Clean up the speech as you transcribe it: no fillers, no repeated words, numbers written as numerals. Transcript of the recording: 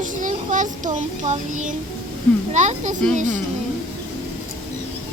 Смешным хвостом павлин. Правда смешным?